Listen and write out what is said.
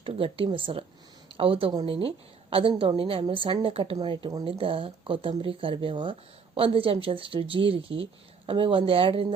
ಗಟ್ಟಿ ಮೊಸರು ಅವು ತೊಗೊಂಡೀನಿ, ಅದನ್ನು ತೊಗೊಂಡೀನಿ. ಆಮೇಲೆ ಸಣ್ಣ ಕಟ್ ಮಾಡಿ ಇಟ್ಕೊಂಡಿದ್ದ ಕೊತ್ತಂಬರಿ, ಕರಿಬೇವು, 1 ಚಮಚದಷ್ಟು ಜೀರಿಗೆ, ಆಮೇಲೆ ಒಂದು 2ರಿಂದ.